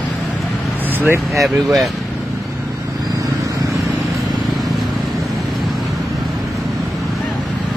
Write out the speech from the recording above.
Sleep everywhere.